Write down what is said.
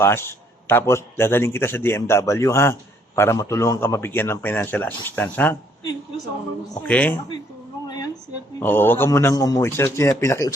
Tapos, dadalhin kita sa DMW, ha? Para matulungan ka mabigyan ng financial assistance, ha? Thank you so much, sir. Okay. Malaking tulong na yan, sir. Thank you. Oo, huwag ka munang umuwi. Sir, pinakiusap.